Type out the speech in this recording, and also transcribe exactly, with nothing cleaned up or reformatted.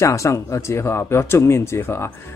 下上呃结合啊，不要正面结合啊。